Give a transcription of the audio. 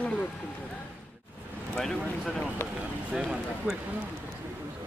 బయట కూడా ఇంతనే ఉంటుంది కదా? సేమ్ అంతా. ఎక్కువ ఎక్కువనే ఉంటుంది.